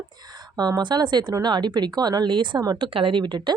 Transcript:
மசாலா சேர்த்தணுன்னா அடி பிடிக்கும். அதனால் லேசாக மட்டும் கிளறி விட்டுட்டு.